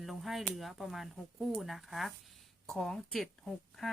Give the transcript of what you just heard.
ลงให้เหลือประมาณ 6 คู่นะคะ ของ 7 6 5